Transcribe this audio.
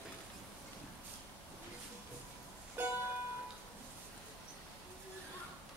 (no speech)